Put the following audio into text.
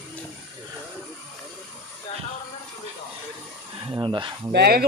വേണ്ട.